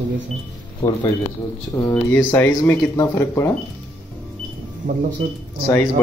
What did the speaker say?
हो गया sir. 4-5 years. ये साइज़ में कितना फ़र्क पड़ा? मतलब सर साइज़।